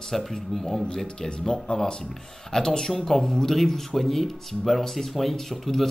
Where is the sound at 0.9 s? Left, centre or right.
Left.